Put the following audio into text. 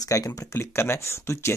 के आइकन पर क्लिक करना है। तो जैसे